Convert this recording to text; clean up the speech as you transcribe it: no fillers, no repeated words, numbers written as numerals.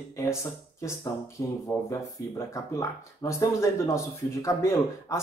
Essa questão que envolve a fibra capilar. Nós temos dentro do nosso fio de cabelo as